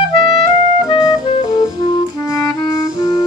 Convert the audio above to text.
(no speech)